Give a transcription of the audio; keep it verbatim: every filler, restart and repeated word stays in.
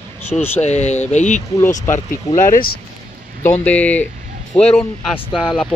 Sus eh, vehículos particulares, donde fueron hasta la